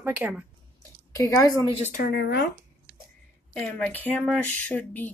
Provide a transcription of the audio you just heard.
My camera. Okay, guys, let me just turn it around. And my camera should be